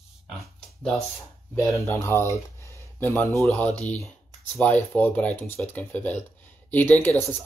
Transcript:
Ja, das wären dann halt, wenn man nur halt die zwei Vorbereitungswettkämpfe wählt. Ich denke, dass es